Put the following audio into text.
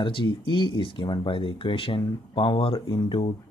Energy E is given by the equation power into